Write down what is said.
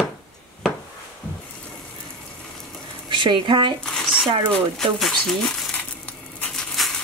水开，下入豆腐皮。